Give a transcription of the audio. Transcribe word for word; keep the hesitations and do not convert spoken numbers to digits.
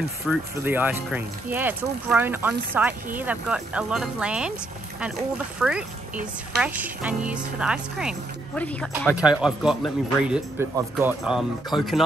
Fruit for the ice cream. Yeah, it's all grown on site here. They've got a lot of land and all the fruit is fresh and used for the ice cream. What have you got there? Okay, I've got, let me read it, but I've got um, coconut.